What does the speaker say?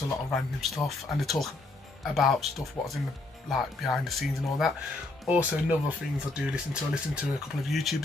A lot of random stuff, and they talk about stuff what's in the like behind the scenes and all that. Also, another things I do listen to, I listen to a couple of YouTubers.